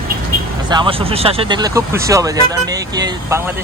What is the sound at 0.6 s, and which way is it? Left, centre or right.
Speech, centre.